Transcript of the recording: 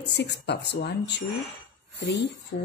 6 puffs. 1, 2, 3, 4.